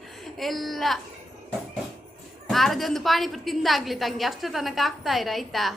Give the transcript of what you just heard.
ಎಲ್ಲ. ಆರದೊಂದು ಪಾನಿಪುರಿ ತಿಂದಾಗ್ಲಿ ತಂಗಿ, ಅಷ್ಟು ತನಕ ಆಗ್ತಾ ಇರ ಆಯ್ತಾ?